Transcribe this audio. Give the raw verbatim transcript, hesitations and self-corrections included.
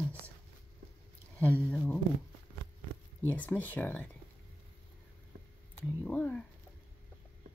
Yes. Hello. Yes, Miss Charlotte. There you are.